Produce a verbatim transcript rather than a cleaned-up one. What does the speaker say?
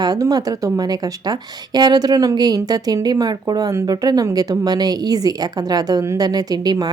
ಅದು ಮಾತ್ರ ತುಂಬಾ ಕಷ್ಟ. ಯಾರಾದರೂ ನಮಗೆ ಇಂಥ ತಿಂಡಿ ಮಾಡಿಕೊಡು ಅಂದ್ಬಿಟ್ರೆ ನಮಗೆ ತುಂಬಾ ಈಸಿ, ಯಾಕಂದರೆ ಅದೊಂದನ್ನೇ ತಿಂಡಿ.